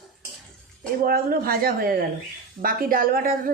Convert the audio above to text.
এই বড়াগুলো ভাজা হয়ে গেল। বাকি ডাল বাটা।